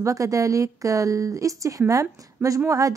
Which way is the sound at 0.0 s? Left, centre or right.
Right.